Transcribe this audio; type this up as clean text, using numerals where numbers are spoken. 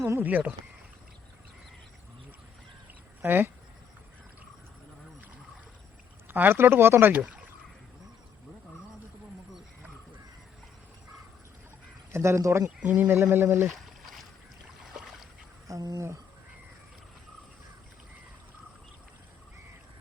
ഒന്നും ഇല്ല കേട്ടോ. ആഴത്തിലോട്ട് പോകാത്തോണ്ടായിരിക്കോ? എന്തായാലും തുടങ്ങി. ഇനി മെല്ലെ മെല്ലെ മെല്ലെ അങ്ങ്.